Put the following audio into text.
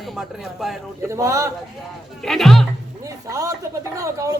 மாட்டேன் எப்பா என்ன விட்டு. எதுமா? ஏண்டா? நீ சாவத்தை பத்தி கூட அவன் கவலை.